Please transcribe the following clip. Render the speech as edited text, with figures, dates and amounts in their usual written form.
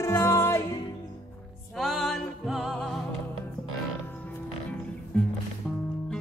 Salvar.